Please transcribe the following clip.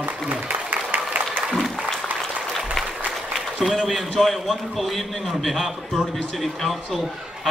So anyway, enjoy a wonderful evening on behalf of Burnaby City Council.